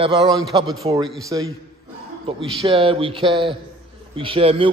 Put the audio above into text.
Have our own cupboard for it, you see. But we share, we care, we share milk.